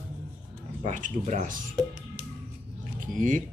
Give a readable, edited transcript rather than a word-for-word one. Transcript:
A parte do braço aqui.